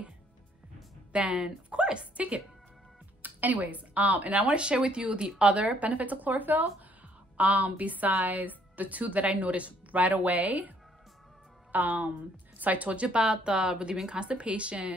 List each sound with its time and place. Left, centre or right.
1.1 s a woman's voice: right
3.2 s a woman's voice: right
11.7 s a woman's voice: right